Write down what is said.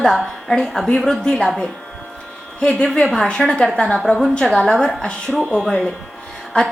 आणि अभिवृद्धी लाभेल. हे दिव्य भाषण करताना प्रभूंच्या गालावर अश्रू ओघळले.